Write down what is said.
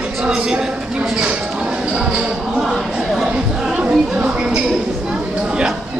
Ze niet zien, hè? Ja.